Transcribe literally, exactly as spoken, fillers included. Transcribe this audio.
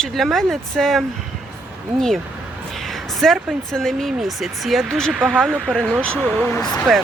Для мене це ні. Серпень — це не мій місяць. Я дуже погано переношу спеку.